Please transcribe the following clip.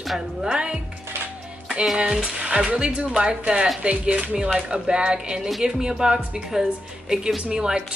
I like. And I really do like that they give me like a bag and they give me a box, because it gives me like